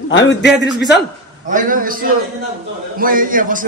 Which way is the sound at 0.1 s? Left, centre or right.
Left.